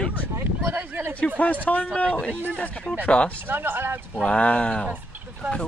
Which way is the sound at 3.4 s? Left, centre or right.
Right.